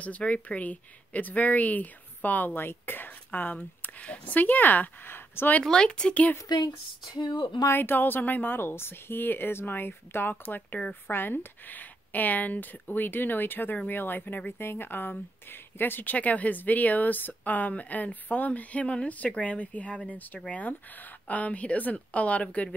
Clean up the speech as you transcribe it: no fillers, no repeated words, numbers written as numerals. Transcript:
It's very pretty. It's very fall-like. So yeah. So I'd like to give thanks to My Dolls Are My Models. He is my doll collector friend, and we do know each other in real life and everything. You guys should check out his videos, and follow him on Instagram if you have an Instagram. He does a lot of good